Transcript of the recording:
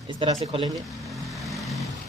इस तरह से खोलेंगे।